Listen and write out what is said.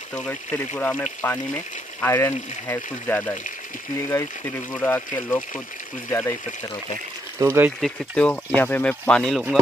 तो गाइस त्रिपुरा में पानी में आयरन है कुछ ज़्यादा ही, इसलिए गाइस त्रिपुरा के लोग को कुछ ज़्यादा ही पत्थर होता है। तो गाइस देख सकते हो यहाँ पे मैं पानी लूँगा।